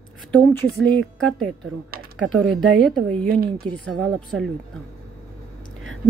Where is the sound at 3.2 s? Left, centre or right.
Right.